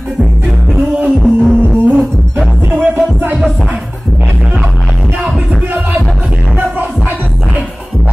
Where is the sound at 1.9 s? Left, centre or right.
Right.